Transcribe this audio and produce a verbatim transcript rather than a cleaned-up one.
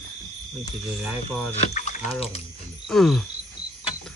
มันสิได้หลายก้อนขาลง อืม